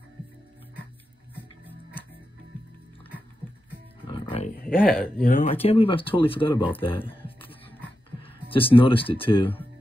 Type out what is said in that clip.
All right. Yeah, you know, I can't believe I totally forgot about that. Just noticed it too.